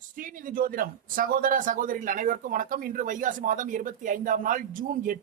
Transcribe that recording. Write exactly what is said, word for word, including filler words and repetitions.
ஸ்ரீநிதி ஜோதிடம் சகோதர சகோதரிகள் அனைவருக்கும் வணக்கம். இன்று வைகாசி மாதம் இருபத்தி ஐந்தாம் நாள், ஜூன் எட்டு.